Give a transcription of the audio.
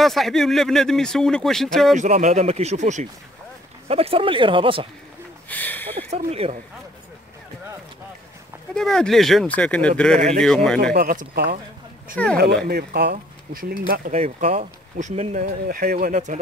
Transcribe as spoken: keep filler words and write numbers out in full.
صاحبي ولا بنادم يسولك واش انت. الاجرام هذا ما كيشوفوش، هذا أكثر من الإرهاب اصاحبي، هذا أكثر من الإرهاب. دابا هاد les jeunes مساكن الدراري اللي هما هنا. باغا تبقى، واش من هواء ما يبقى، واش من ماء غيبقى، واش من حيوانات.